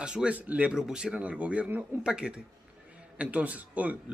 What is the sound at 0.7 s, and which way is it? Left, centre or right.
Speech, centre.